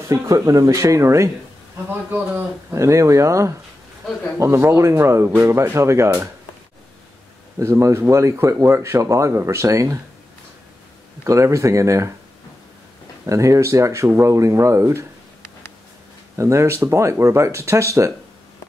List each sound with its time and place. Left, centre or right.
0.0 s speech: right
2.0 s a man's voice: right
2.7 s speech: right
7.5 s speech: right
11.2 s speech: right
13.2 s speech: right
16.3 s speech: right